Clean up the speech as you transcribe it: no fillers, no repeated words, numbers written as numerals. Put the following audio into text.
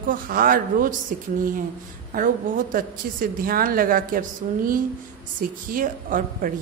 को हर रोज़ सीखनी है और वो बहुत अच्छे से ध्यान लगा के आप सुनिए, सीखिए और पढ़िए।